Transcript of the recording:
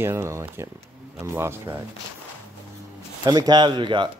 I don't know. I can't. I'm lost track. How many calves we got?